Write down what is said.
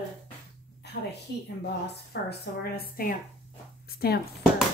How to heat emboss first, so we're going to stamp first.